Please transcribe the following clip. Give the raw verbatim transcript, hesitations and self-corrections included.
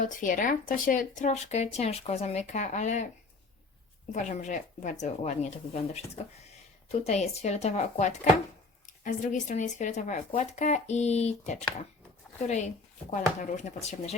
Otwiera. To się troszkę ciężko zamyka, ale uważam, że bardzo ładnie to wygląda wszystko. Tutaj jest fioletowa okładka, a z drugiej strony jest fioletowa okładka i teczka, w której wkładam tam różne potrzebne rzeczy.